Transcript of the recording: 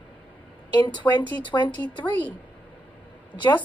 In 2023, just